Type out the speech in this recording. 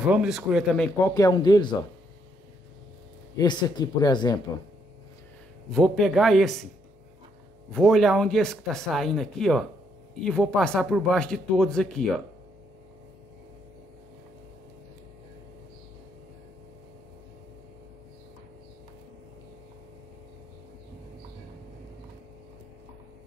Vamos escolher também qualquer um deles, ó. Esse aqui, por exemplo. Vou pegar esse. Vou olhar onde esse que tá saindo aqui, ó. E vou passar por baixo de todos aqui, ó.